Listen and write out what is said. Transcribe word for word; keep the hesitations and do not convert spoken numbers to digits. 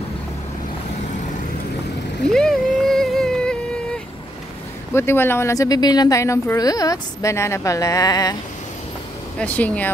Yeah! Buti wala wala. So, bibili lang tayo ng fruits. Banana pala. Kasi nga,